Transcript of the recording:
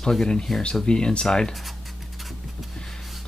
Plug it in here, so V inside.